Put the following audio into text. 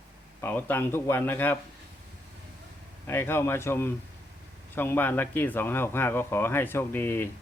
เป๋าตังทุกวันนะครับ ให้เข้ามาชม ช่องบ้านลักกี้2565ก็ขอให้โชคดี